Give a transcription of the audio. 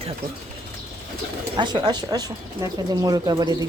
থাকো। আসো আসো আসো। দেখো যে মোরগ আবার এদিক।